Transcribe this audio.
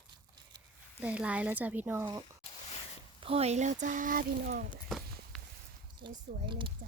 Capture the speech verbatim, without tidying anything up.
ได้หลายแล้วจ้าพี่น้อง พออีกแล้วจ้าพี่น้อง สวยๆเลยจ้า